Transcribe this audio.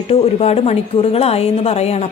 ഒരുപാട് മണിക്കൂറുകളായി എന്ന് പറയുകയാണ്.